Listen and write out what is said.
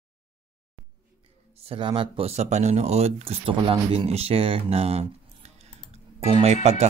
Salamat po sa panonood. Gusto ko lang din i-share na kung may pagka